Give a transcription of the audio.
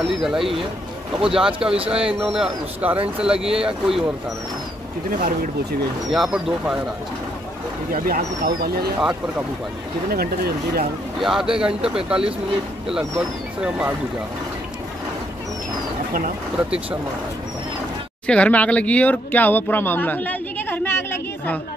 जलाई है। अब वो जांच का विषय है, इन्होंने उस कारण से लगी है या कोई और कारण है। कितने फायर ब्रिगेड पहुंची हुई है? यहाँ पर 2 फायर आ चुके हैं। ठीक है, अभी आग पर काबू पा लिया गया? आग पर काबू पा लिया। कितने घंटे तक जलती रही आग? ये आधे घंटे 45 मिनट के लगभग से हम आग बुझा रहे हैं। आपका नाम? प्रतीक शर्मा। इसके घर में आग लगी है और क्या हुआ पूरा मामला? बाबूलाल जी के घर में आग लगी है। हाँ।